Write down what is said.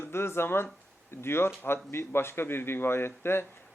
Zaman diyor başka bir rivayette.